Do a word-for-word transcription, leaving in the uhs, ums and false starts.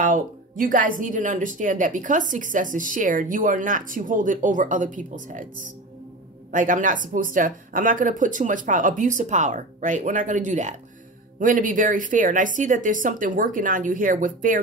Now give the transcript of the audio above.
You guys need to understand that because success is shared, you are not to hold it over other people's heads. Like, I'm not supposed to, I'm not gonna put too much power, abuse of power, right? We're not gonna do that. We're gonna be very fair. And I see that there's something working on you here with fair.